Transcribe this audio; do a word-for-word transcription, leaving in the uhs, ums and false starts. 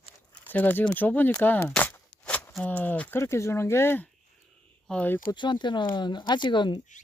제가 지금 줘보니까 어, 그렇게 주는 게 어, 이 고추한테는 아직은.